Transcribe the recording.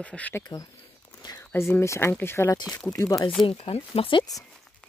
Verstecke, weil sie mich eigentlich relativ gut überall sehen kann. Mach Sitz.